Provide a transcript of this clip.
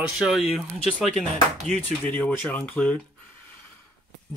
I'll show you, just like in that YouTube video, which I'll include.